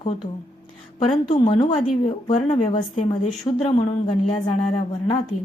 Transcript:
होतो. परंतु मनुवादी वर्णव्यवस्थेमध्ये शूद्र म्हणून गणल्या जाणाऱ्या वर्णातील.